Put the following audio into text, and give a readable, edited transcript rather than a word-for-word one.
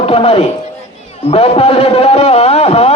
మరి గోపాల్ రెడ్డి గారు. ఆహా.